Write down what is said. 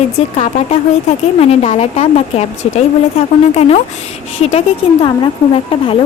যে কাপাটা হয়ে থাকে, মানে ডালাটা বা ক্যাপ যেটাই বলে থাকো না কেন, সেটাকে কিন্তু আমরা খুব একটা ভালো।